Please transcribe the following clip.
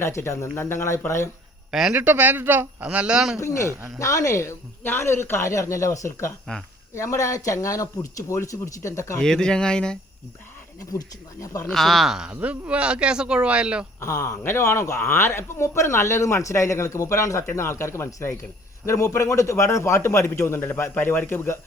വെച്ചിട്ടാന്ന് എന്താ നിങ്ങളെ അഭിപ്രായം? പാൻറ്റിട്ടോ പാൻറ്റിട്ടോ, അത് നല്ലതാണ്. പിന്നെ ഞാനൊരു കാര്യം അറിഞ്ഞല്ലോ വസീർക്ക, നമ്മുടെ ആ ചെങ്ങാനെ പിടിച്ച് പോലീസ് പിടിച്ചിട്ട് എന്തൊക്കെ ഏത് ചങ്ങായിനെ? ബാരനെ പിടിച്ചു ഞാൻ പറഞ്ഞു. ആ, അത് ആ കേസൊക്കെ ഒഴിവായല്ലോ. ആ, അങ്ങനെ വേണം. ഇപ്പൊ മൂപ്പര് നല്ലത് മനസ്സിലായില്ല നിങ്ങൾക്ക്. മൂപ്പരാണ് സത്യം എന്ന് ആൾക്കാർക്ക് മനസ്സിലായിക്കണം. എന്നിട്ട് മൂപ്പരം കൊണ്ട് വളരെ പാട്ടും പഠിപ്പിച്ചു പോകുന്നുണ്ടല്ലോ പരിപാടിക്ക്.